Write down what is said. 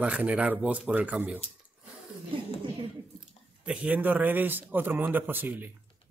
Generar voz por el cambio. Tejiendo redes, otro mundo es posible.